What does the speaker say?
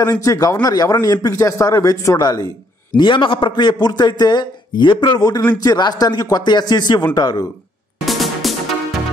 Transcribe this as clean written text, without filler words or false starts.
నుంచి గవర్నర్ ఎవరిని ఎంపిక చేస్తారో వేచి చూడాలి. నియామక ప్రక్రియ పూర్తయితే ఏప్రిల్ 1 నుంచి రాష్ట్రానికి కొత్త ఎస్ఈసీ ఉంటారు.